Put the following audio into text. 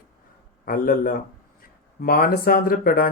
അല്ലല്ല. മാനസാന്തരപ്പെടാൻ.